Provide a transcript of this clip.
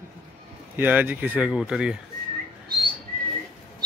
ये है जी किसी का कबूतर ही है।